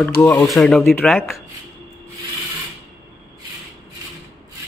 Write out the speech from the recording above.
Go outside of the track.